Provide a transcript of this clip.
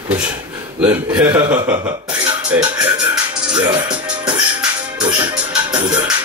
Push limit. Hey, yeah. Push it, push it to the.